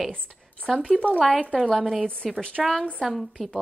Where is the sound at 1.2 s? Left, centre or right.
Right.